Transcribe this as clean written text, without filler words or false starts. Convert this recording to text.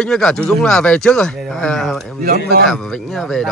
Với cả chú Dũng là về trước rồi. Em Dũng với cả Vĩnh về.